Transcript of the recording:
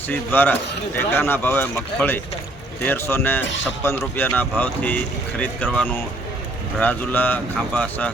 દ્વારા ટેકાના ભાવે મગફળી 1356 રૂપિયાના ભાવથી ખરીદ કરવાનું રાજુલા ખાંભા સહ.